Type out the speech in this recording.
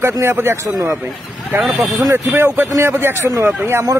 ଔକାତ ନେବା ପ୍ରତି ଆକ୍ସନ ନେବା ପାଇଁ, କାରଣ ପ୍ରଶାସନ ଏଥିପାଇଁ ଔକାତ ନେବା ପ୍ରତି ଆକ୍ସନ ନେବା ପାଇଁ ଆମର।